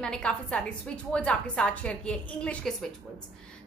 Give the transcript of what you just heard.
मैंने काफी सारे स्विच वर्ड्स आपके साथ शेयर किए, इंग्लिश के स्विच वर्ड्स।